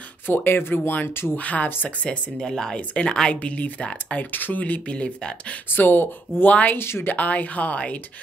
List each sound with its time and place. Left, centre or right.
0.3 s speech: left
1.3 s speech: left
2.0 s speech: centre; by 4.9 s left
4.9 s speech: left
5.7 s speech: left
6.8 s speech: left
7.1 s speech: left